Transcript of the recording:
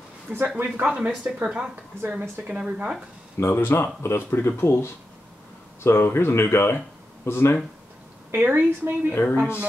Is there, we've gotten a mystic per pack. Is there a mystic in every pack? No, there's not, but that's pretty good pulls. So here's a new guy. What's his name? Ares, maybe? Ares. I don't know.